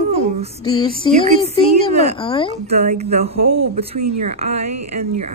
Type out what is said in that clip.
Do you see anything in my eye? The hole between your eye and your